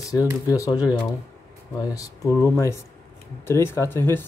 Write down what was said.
Do Pessoal de Leão. Mas pulou mais três cartas.